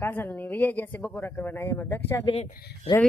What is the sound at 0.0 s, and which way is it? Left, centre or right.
A woman's voice, left.